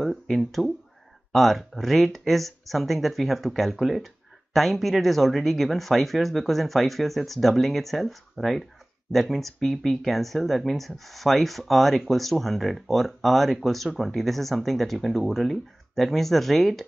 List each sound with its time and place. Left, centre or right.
0.0 s speech: centre